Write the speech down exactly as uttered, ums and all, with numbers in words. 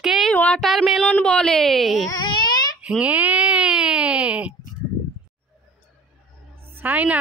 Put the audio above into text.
কে watermelon বলে। হ্যাঁ, সাইনা।